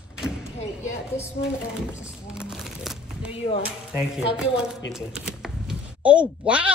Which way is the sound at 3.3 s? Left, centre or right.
Centre.